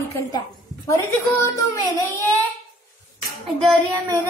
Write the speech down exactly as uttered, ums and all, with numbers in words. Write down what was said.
निकलता है। और देखो तो मैंने ये इधर ये मैंने।